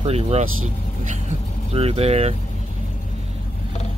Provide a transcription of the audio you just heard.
Pretty rusted through there.